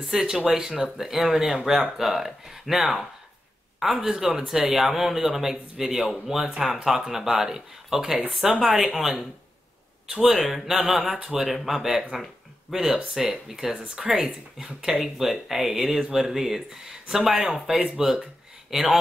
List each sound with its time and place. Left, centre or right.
0.0 s speech: centre
4.0 s speech: centre
10.2 s speech: centre